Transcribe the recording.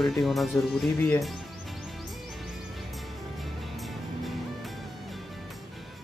होना ज़रूरी भी है।